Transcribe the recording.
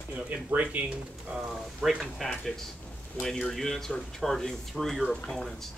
In breaking tactics, when your units are charging through your opponents.